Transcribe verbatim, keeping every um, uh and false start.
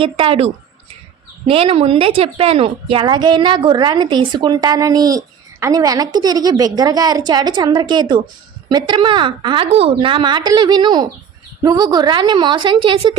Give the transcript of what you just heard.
పరిగెత్తాడు. నేను ముందే చెప్పాను, ఎలాగైనా గుర్రాన్ని తీసుకుంటానని అని వెనక్కి తిరిగి బిగ్గరగా అరిచాడు చంద్రకేతు. మిత్రమా, ఆగు, నా మాటలు విను. నువ్వు గుర్రాన్ని మోసం చేసి.